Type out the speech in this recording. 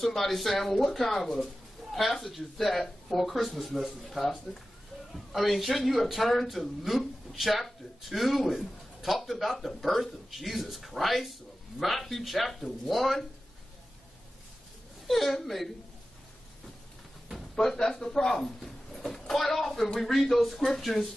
Somebody saying, well, what kind of a passage is that for a Christmas message, Pastor? I mean, shouldn't you have turned to Luke chapter 2 and talked about the birth of Jesus Christ, or Matthew chapter 1? Yeah, maybe. But that's the problem. Quite often we read those scriptures.